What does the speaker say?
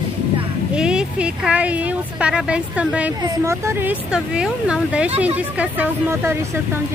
E fica aí os parabéns também para os motoristas, viu? Não deixem de esquecer os motoristas que estão de